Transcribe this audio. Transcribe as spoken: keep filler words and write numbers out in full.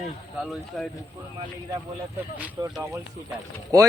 মালিকরা বলেছে দুটো ডবল সিট আছে। কই?